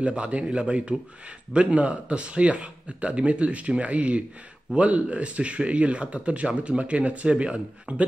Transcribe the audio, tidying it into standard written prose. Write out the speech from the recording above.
بعدين إلى بيته. بدنا تصحيح التقديمات الاجتماعية والاستشفائية اللي حتى ترجع مثل ما كانت سابقا.